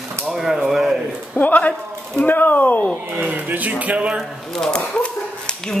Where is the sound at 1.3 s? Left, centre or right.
Left.